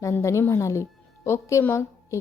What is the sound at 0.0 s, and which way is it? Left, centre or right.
A woman's voice, left.